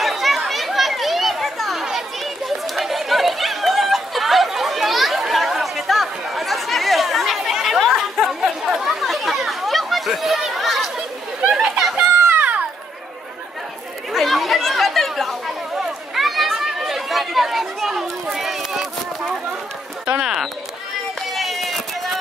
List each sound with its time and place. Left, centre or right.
0.0 s chatter: centre
11.5 s a sound: centre
12.3 s children playing: right
14.1 s chatter: centre
20.1 s a sound: centre
21.3 s run: centre